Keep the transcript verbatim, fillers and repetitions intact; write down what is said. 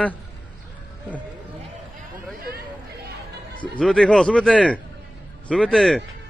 Súbete, hijo, súbete. Súbete.